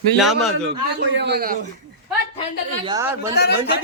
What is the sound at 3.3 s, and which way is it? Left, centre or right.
Speech, left.